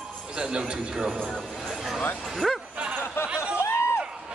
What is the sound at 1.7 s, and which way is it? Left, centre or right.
Vehicle, centre.